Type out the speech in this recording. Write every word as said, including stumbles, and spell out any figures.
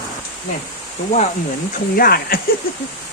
เนี่ยคือว่าเหมือนคงยากอะ